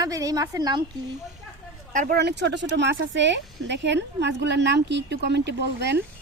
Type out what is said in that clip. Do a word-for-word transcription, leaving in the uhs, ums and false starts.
এই মাছের নাম কি? তারপর অনেক ছোট ছোট মাছ আছে, দেখেন মাছগুলোর নাম কি একটু কমেন্টে বলবেন।